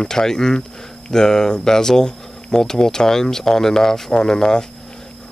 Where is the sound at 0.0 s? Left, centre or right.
Left.